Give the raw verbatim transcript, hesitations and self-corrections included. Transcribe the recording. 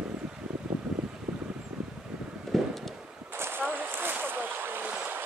Там уже слишком больше.